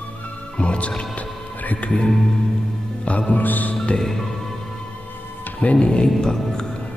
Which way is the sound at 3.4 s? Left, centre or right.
Left.